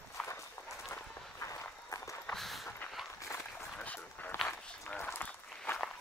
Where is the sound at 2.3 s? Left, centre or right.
Centre.